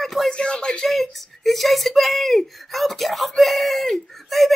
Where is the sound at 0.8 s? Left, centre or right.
Centre.